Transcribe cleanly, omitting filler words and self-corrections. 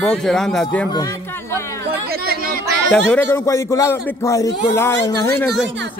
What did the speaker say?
Boxer anda a tiempo. Te aseguro que un cuadriculado, cuadriculado, imagínense.